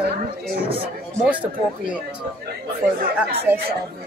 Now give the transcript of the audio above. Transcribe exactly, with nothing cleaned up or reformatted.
Is most appropriate for the access of the